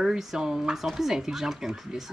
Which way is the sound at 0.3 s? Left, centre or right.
Centre.